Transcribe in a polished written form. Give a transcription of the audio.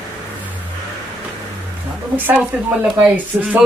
आता मग सांगतेच म्हणलं काय.